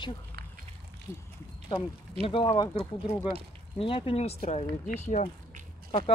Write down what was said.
Там на головах друг у друга. Меня это не устраивает. Здесь я как